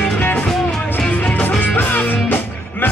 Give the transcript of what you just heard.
Für euch ist nicht zu spät.